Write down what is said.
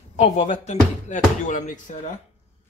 Avval vettem ki, lehet, hogy jól emlékszel rá.